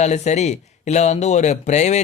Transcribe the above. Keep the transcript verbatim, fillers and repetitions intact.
சரி, இல்லை வந்து ஒரு பிரைவேட்.